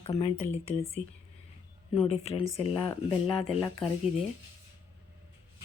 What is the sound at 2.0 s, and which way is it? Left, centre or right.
Speech, centre.